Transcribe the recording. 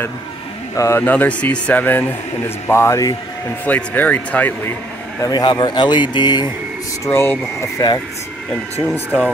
Another C7 in his body inflates very tightly. Then we have our LED strobe effects in the tombstone.